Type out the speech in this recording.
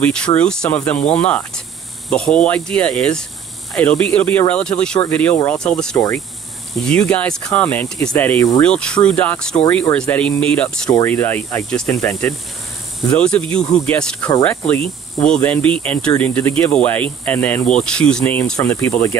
Be true, some of them will not. The whole idea is it'll be a relatively short video where I'll tell the story. You guys comment, is that a real true doc story or is that a made-up story that I just invented? Those of you who guessed correctly will then be entered into the giveaway, and then we'll choose names from the people that guessed.